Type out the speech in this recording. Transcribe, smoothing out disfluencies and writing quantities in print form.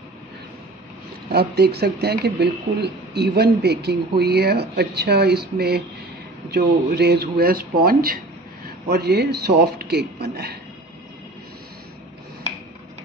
आप देख सकते हैं कि बिल्कुल इवन बेकिंग हुई है, अच्छा इसमें जो रेज हुआ है स्पॉन्ज, और ये सॉफ्ट केक बना है।